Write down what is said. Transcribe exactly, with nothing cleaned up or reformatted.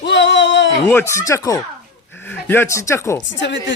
우와, 우와, 우와. 우와, 진짜 커. 야, 진짜 커. 진짜 멧돼지.